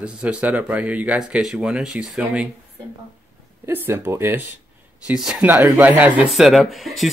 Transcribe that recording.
This is her setup right here, you guys, in case you wonder. She's filming. Very simple. It's simple-ish. She's not everybody has this setup. She's